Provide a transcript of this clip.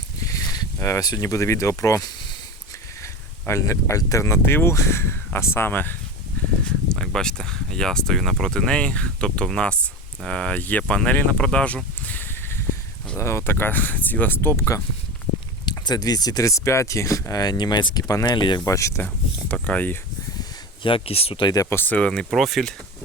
Сьогодні буде відео про альтернативу, а саме, як бачите, я стою напроти неї. Тобто в нас є панелі на продажу. Отака ціла стопка. Це 235 німецькі панелі, як бачите, отака їх якість. Тут йде посилений профіль.